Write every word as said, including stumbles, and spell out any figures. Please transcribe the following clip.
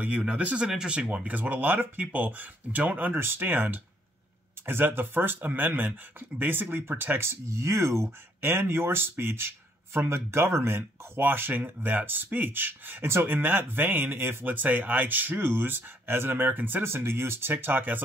U. Now, this is an interesting one because what a lot of people don't understand is that the First Amendment basically protects you and your speech from the government quashing that speech. And so in that vein, if let's say I choose as an American citizen to use TikTok as a